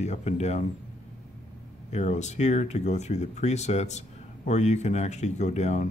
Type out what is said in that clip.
The up and down arrows here to go through the presets, or you can actually go down.